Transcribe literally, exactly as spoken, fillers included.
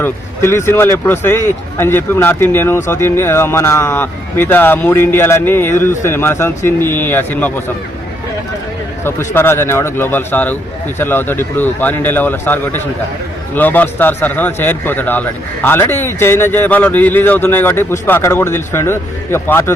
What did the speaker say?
తెలుగు సినిమాలు ఎప్పుడు వస్తాయి అని చెప్పి north Indian, south India, మన మిగతా మూడు ఇండియాలన్నీ ఎదురు చూస్తున్నాయి మన సౌత్ సినీ ఆ సినిమా కోసం. సో పుష్పరాజ్ అనేవాడు గ్లోబల్ స్టార్ ఫ్యూచర్లో అవుతాడు. ఇప్పుడు pan India level star కొట్టేసింది sir. Global star సరసన చేరిపోతాడు. ఆల్రెడీ ఆల్రెడీ చైనా, జపాన్లో రిలీజ్ అవుతున్నాయి కాబట్టి పుష్ప అక్కడ కూడా తెలిసిపోయాడు. ఇక పార్ట్.